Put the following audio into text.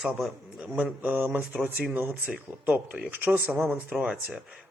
Саме менструаційного циклу. Тобто, якщо сама менструація